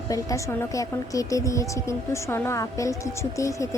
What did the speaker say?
আপেলটা সনকে এখন কেটে দিয়েছি, কিন্তু সন আপেল কিছুতেই খেতে।